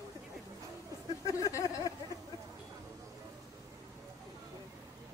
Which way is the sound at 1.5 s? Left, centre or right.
Left.